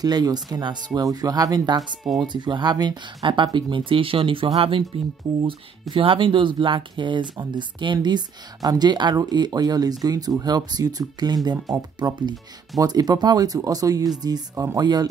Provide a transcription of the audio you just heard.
Clear your skin as well. If you're having dark spots, if you're having hyperpigmentation, if you're having pimples, if you're having those black hairs on the skin, this JROA oil is going to help you to clean them up properly. But a proper way to also use this oil